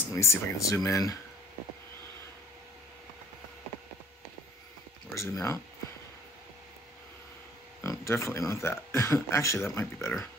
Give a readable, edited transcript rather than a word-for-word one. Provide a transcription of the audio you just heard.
Let me see if I can zoom in or zoom out. No, definitely not that. Actually, that might be better.